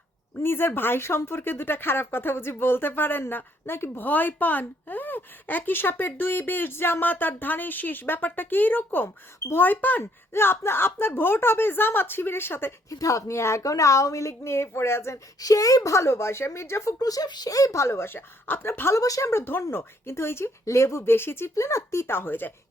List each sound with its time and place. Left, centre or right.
0.3 s speech: left
10.0 s speech: left
12.9 s speech: left
13.3 s speech: left
15.4 s speech: left
17.0 s speech: left
18.9 s speech: left
19.3 s speech: left
20.7 s speech: left
22.0 s speech: left